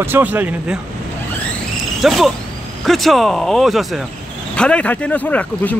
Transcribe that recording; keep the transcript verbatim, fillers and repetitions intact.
거침없이 달리는데요. 점프! 그렇죠. 어, 좋았어요. 바닥에 닿을 때는 손을 놔 놓으시면.